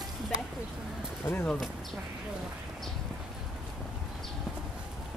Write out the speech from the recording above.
Back there somewhere. A nie, dobra.